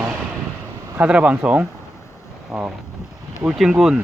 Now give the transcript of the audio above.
카드라 방송 울진군.